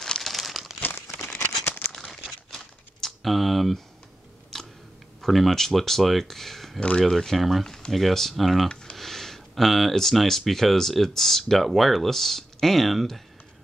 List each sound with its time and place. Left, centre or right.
0.0 s crumpling: centre
0.3 s crumpling: centre
1.4 s crumpling: left
2.5 s a sound: centre
4.5 s chewing: centre
5.2 s speech: centre
7.6 s a sound: centre
7.9 s speech: centre